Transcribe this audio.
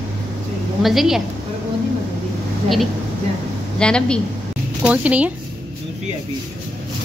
मज़े की है? ज़ैनब दी कौन सी नहीं है? दूसरी है पीस।